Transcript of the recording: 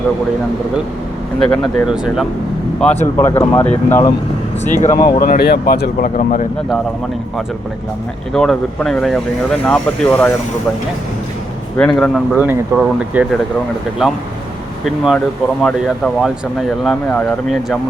இருக்கக்கூடிய நண்பர்கள் இந்த கன்றை தேர்வு செய்யலாம். பாய்ச்சல் பழக்கிற மாதிரி இருந்தாலும் சீக்கிரமாக உடனடியாக பாய்ச்சல் பழக்கிற மாதிரி இருந்தால் தாராளமாக நீங்கள் பாய்ச்சல் பழக்கலாமுங்க. இதோட விற்பனை விலை அப்படிங்கிறது 41,000 ரூபாய்ங்க. வேணுங்கிற நண்பர்கள் நீங்கள் தொடர்பு கொண்டு கேட்டு எடுக்கிறவங்க எடுத்துக்கலாம். பின்மாடு, புறமாடு, ஏற்ற வால் சென்னை எல்லாமே அருமையாக ஜம்.